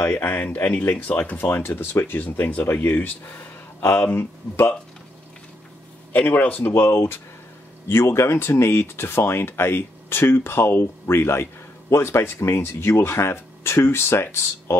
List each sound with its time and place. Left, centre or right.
0.0 s speech: left
6.1 s speech: left
6.7 s speech: left